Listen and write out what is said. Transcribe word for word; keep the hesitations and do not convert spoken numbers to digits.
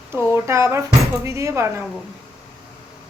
তো ওটা আবার ফুলকপি দিয়ে বানাবো।